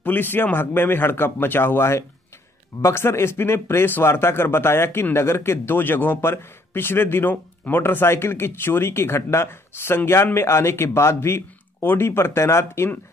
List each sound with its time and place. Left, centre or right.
0.0 s a man's voice: left